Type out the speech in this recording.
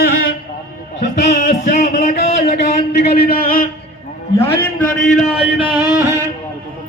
శతాశ్యామలకాయ గాంధిగలినా యాయింద్రనీలాయినా.